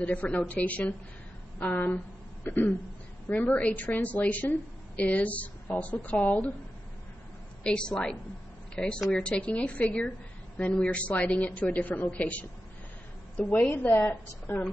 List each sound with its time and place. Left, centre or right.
0.0 s a woman's voice: centre
7.6 s a woman's voice: centre